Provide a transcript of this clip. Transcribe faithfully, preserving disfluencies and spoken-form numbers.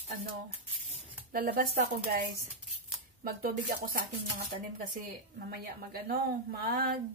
Ano, lalabas pa ako, guys. Magtubig ako sa aking mga tanim kasi mamaya mag ano, mag